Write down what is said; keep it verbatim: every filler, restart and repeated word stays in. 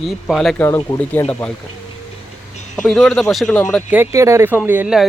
ഈ പാലൊക്കെയാണ് കുടിക്കേണ്ട പാൽക്ക്. അപ്പോൾ ഇതുപോലത്തെ പശുക്കൾ നമ്മുടെ K K diary ഫാമിലി എല്ലാ.